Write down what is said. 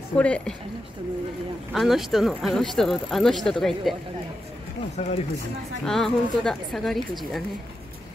これあの人のあの人のあの人とか言って。下がり富士。ああ、本当だ、下がり富士だね。